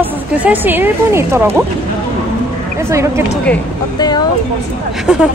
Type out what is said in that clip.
그 3시 1분이 있더라고? 그래서 이렇게 두 개. 어때요?